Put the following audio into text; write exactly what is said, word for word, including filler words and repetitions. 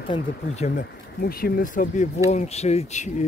Tędy pójdziemy. Musimy sobie włączyć.